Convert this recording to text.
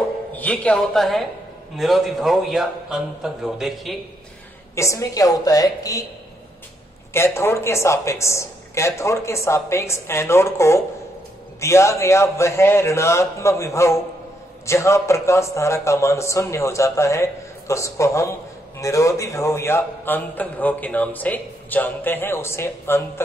ये क्या होता है? निरोधी विभव या अंतःविभव। देखिए इसमें क्या होता है कि कैथोड के सापेक्ष एनोड को दिया गया वह ऋणात्मक विभव जहां प्रकाश धारा का मान शून्य हो जाता है तो उसको हम निरोधी विभव या अंतर्विभव के नाम से जानते हैं, उसे अंत।